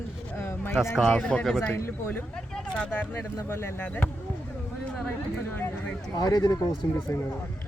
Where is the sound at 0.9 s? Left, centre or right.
Centre.